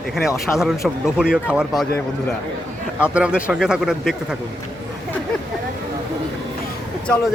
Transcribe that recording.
এখানে অসাধারণ সব লোভনীয় খাবার পাওয়া যায় বন্ধুরা। আপনারা আমাদের সঙ্গে থাকুন আর দেখতে থাকুন। চলো।